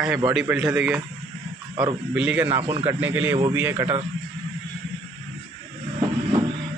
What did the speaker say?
है body belt है देखिए, और बिल्ली के नाखून कटने के लिए वो भी है कटर।